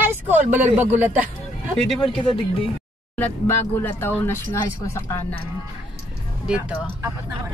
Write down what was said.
High School, Balal Bagulata. Pwede man kita digdi. Bagulataw National High School sa kanan. Dito. Apat na.